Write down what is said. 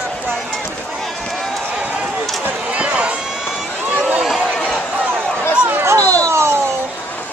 Oh.